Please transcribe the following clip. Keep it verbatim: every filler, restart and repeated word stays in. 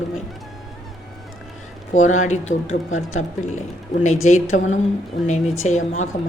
போராடி தோற்றுப்பார், தப்பில்லை. உன்னை ஜெயித்தவனும் உன்னை நிச்சயமாக.